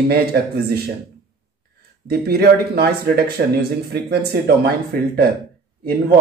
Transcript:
Image acquisition. The periodic noise reduction using frequency domain filter involves